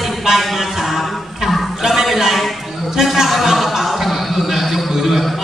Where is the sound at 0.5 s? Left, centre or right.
Centre.